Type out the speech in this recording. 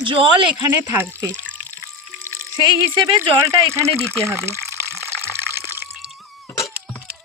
জল এখানে থাকবে, সেই হিসেবে জলটা এখানে দিতে হবে।